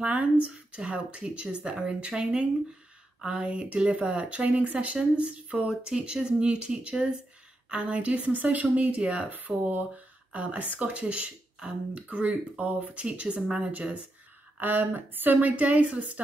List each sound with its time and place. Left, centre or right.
0.0 s speech: right
14.6 s speech: right